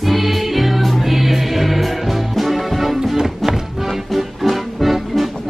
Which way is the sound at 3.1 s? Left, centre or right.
Centre.